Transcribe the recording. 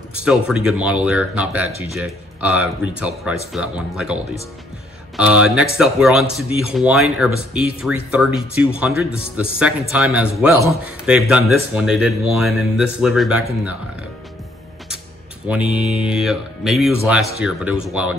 Still a pretty good model there. Not bad, GJ. Retail price for that one, like all these. Next up, we're on to the Hawaiian Airbus A330-200. This is the second time as well they've done this one. They did one in this livery back in 20, maybe it was last year, but it was a while ago.